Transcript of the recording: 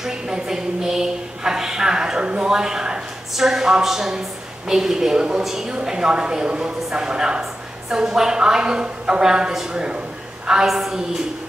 Treatments that you may have had or not had, certain options may be available to you and not available to someone else. So when I look around this room, I see